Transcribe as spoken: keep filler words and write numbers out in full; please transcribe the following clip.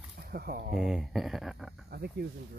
Oh, Yeah. I think he was in.